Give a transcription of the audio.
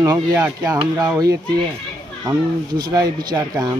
हो गया क्या, हमरा वही थी है, हम दूसरा ही विचार का।